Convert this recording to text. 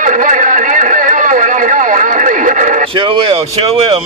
Bucket, I did say hello, and I'm gone. I'll see you. Sure will, sure will.